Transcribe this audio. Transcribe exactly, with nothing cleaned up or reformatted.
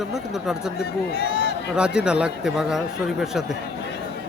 জন্য, কিন্তু টারজান টিপু রাজি না লাগতে বাঘা শরীফের সাথে।